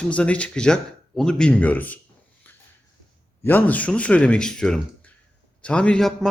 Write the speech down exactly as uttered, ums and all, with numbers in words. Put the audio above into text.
Karşımıza ne çıkacak onu bilmiyoruz. Yalnız şunu söylemek istiyorum. Tamir yapmak